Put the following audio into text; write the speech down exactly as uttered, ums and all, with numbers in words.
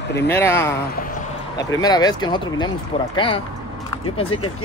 Primera, la primera vez que nosotros vinimos por acá, yo pensé que aquí